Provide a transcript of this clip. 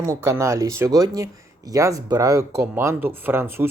Каналі. Сьогодні я збираю команду французької.